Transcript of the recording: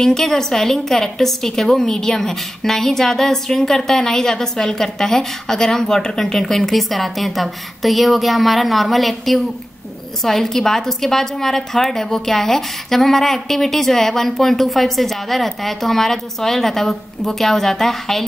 Shrinkage और swelling characteristic है वो मीडियम है, ना ही ज़्यादा श्रिंक करता है ना ही ज़्यादा स्वेल करता है अगर हम वाटर कंटेंट को इंक्रीज कराते हैं तब। तो ये हो गया हमारा normal active soil की बात। उसके बाद जो हमारा थर्ड है वो क्या है, जब हमारा एक्टिविटी जो है 1.25 से ज़्यादा रहता है तो हमारा जो सॉइल रहता है वो क्या हो जाता है, हाईली।